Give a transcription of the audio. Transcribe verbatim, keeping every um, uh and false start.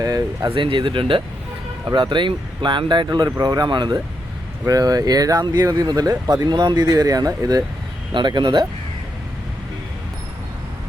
Assign ചെയ്തിട്ടുണ്ട്. അപ്പോൾ അത്രയും പ്ലാൻഡ് ആയിട്ടുള്ളൊരു പ്രോഗ്രാമാണിത്. അപ്പോൾ ഏഴാം തീയതി മുതൽ പതിമൂന്നാം തീയതി വരെയാണ് ഇത് നടക്കുന്നത്.